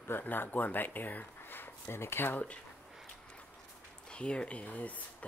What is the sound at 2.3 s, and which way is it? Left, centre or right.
Speech, left.